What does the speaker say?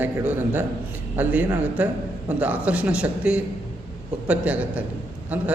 ಹಾಕಿಡೋದ್ರಿಂದ ಅಲ್ಲಿ ಏನಾಗುತ್ತೆ, ಒಂದು ಆಕರ್ಷಣ ಶಕ್ತಿ ಉತ್ಪತ್ತಿ ಆಗುತ್ತೆ ಅಲ್ಲಿ. ಅಂದ್ರೆ.